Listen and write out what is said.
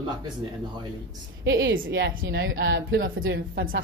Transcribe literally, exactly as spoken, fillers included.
Map, isn't it, in the high leagues? It is, yes. You know, uh, Plymouth are doing fantastic.